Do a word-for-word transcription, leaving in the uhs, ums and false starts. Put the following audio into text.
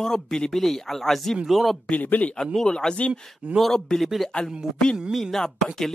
Nɔrɔ belebele, al-azim, nɔrɔ belebele, an-nuru al-azim, nɔrɔ belebele, al-mubin, min n'a bankelen.